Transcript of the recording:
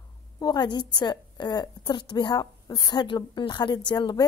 وغادي ترطبيها في هذا الخليط ديال البيض.